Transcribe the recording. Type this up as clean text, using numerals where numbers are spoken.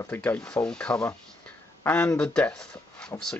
The gatefold cover and the death of